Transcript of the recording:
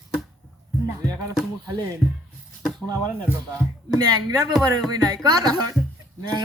না। এখানে চুমু খালেন শোনা পারেন এর কথা। ন্যাংরা ব্যাপারে অভিনয় কর।